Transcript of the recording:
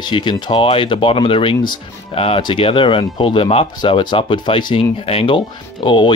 You can tie the bottom of the rings together and pull them up so it's upward facing angle, or